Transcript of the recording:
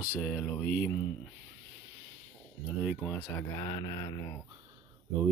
Sé, lo vi, no le vi con esa gana, no. Lo vi.